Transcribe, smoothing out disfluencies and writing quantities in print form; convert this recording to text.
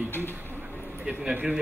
Για την ακρίβεια.